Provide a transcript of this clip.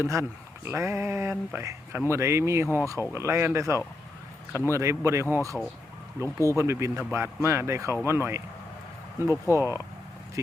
นทันแล่นไปคันเมื่อใดมีห่อเขาก็แล่นได้เช้า คันเมื่อใดบ่ได้ห่อเขาหลวงปู่เพิ่นไปบิณฑบาตมาได้เขามาหน่อย มันบ่พอ สิ